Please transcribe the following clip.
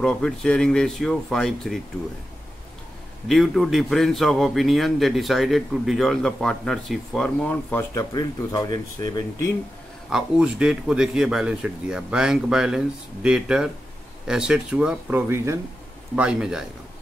Profit sharing ratio 5-3-2 है। Due to difference of opinion they decided to dissolve the partnership firm on 1 April 2017। और उस date को देखिए balance sheet दिया, bank balance, debtor, assets हुआ, provision by में जाएगा।